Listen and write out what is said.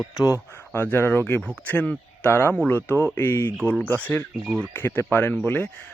যারা রোগে ভুগছেন তারা মূলত এই গোল গাছের গুড় খেতে পারেন বলে।